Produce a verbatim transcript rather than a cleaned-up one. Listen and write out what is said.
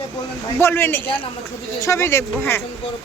বলবেন, আমরা ছবি দিয়ে ছবি দেখবো, হ্যাঁ। পছন্দ।